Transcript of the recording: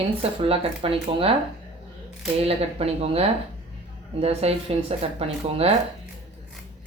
ஃபின்ஸை ஃபுல்லாக கட் பண்ணிக்கோங்க. டெய்லை கட் பண்ணிக்கோங்க. இந்த சைட் ஃபின்ஸை கட் பண்ணிக்கோங்க.